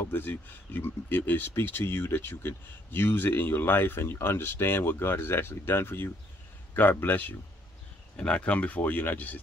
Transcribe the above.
Hope that it speaks to you, that you can use it in your life and you understand what God has actually done for you. God bless you. And I come before you and I just say,